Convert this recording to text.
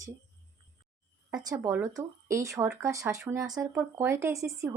আচ্ছা বলো তো, এই সরকার শাসনে আসার পর কয়টা এসএসসি?